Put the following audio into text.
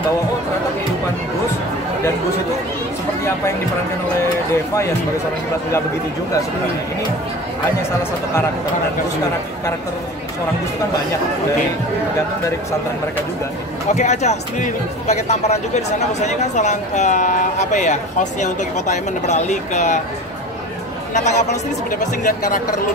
Bahwa oh ternyata kehidupan Gus dan Gus itu seperti apa yang diperankan oleh Deva ya sebagai seorang ikhlas, nggak begitu juga sebenarnya. Ini hanya salah satu karakter dan Gus karakter seorang Gus itu kan banyak, tergantung dari pesantren mereka juga. Oke, Acha sendiri sebagai tamparan juga di sana, maksudnya kan seorang apa ya, hostnya untuk infotainment beralih ke, nah tanggapan lu sendiri seperti apa sih ngeliat karakter lu?